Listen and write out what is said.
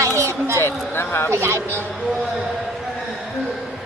27 นะครับ ขยายปีก